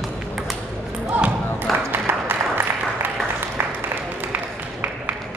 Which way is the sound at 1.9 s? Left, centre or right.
Right.